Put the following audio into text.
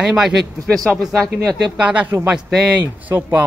Aí, mais gente, o pessoal pensava que não ia ter por causa da chuva, mas tem sopão.